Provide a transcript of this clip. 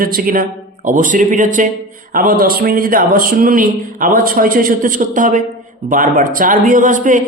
হচ্ছে কিনা? অবশ্যই রিপিট হচ্ছে। আবার দশমিক যদি আবার শূন্য নিই, আবার 6 6 36 করতে হবে, বারবার 4 বিয়োগ আসবে।